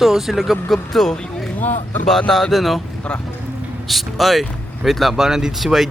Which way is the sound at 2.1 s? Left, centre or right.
Centre.